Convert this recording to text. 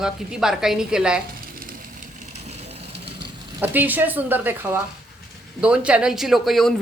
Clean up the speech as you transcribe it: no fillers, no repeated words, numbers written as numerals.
किती बारकाईने केलाय, अतिशय सुंदर देखावा. दोन चॅनलची लोक येऊन.